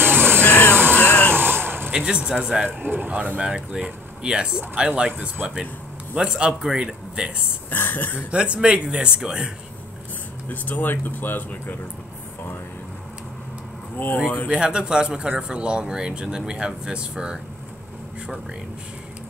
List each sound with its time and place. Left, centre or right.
0.0 s a sound: right
0.4 s a sound: left
1.3 s a sound: right
1.9 s speech: centre
2.6 s speech: right
3.1 s speech: right
7.7 s speech: left
8.3 s speech: right
10.5 s speech: left
13.9 s speech: left
14.5 s speech: centre